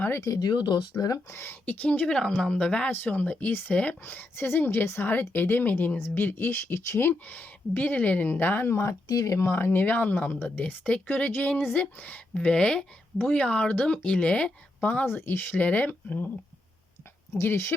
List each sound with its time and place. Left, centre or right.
0.3 s speech: left
1.3 s speech: left
1.6 s speech: left
7.1 s speech: left
9.0 s speech: left
9.5 s speech: left
12.3 s speech: centre
15.0 s speech: left
17.3 s speech: left